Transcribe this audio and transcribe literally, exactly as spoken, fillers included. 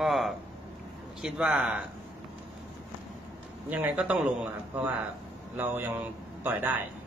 ก็ คิดว่า ยังไงก็ต้องลงครับ เพราะว่าเรายังต่อยได้